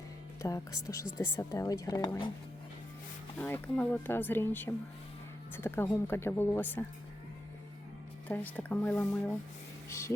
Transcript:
Так, 169 гривень. А, яка милота з Грінчем. Це така гумка для волосся. Теж така мила-мила.